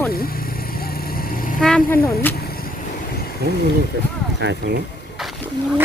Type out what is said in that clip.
น ข้ามถนน โอ้นี่ไปถ่ายฝั่งนู้น